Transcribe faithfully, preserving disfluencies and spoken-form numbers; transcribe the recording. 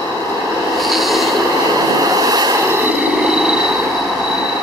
(no speech)